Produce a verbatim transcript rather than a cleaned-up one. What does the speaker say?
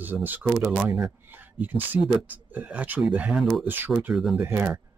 is an Escoda liner. You can see that actually the handle is shorter than the hair.